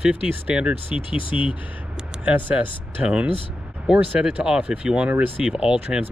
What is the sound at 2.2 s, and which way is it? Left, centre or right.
Speech, right.